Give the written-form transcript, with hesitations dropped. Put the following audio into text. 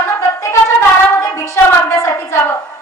प्रत्येकाच्या दारामध्ये भिक्षा मागण्यासाठी जावं.